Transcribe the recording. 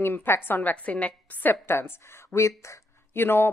Impacts on vaccine acceptance with, you know,